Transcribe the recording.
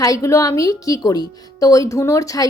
ছাইগুলো আমি কি করি? তো ওই ধুনোর ছাই।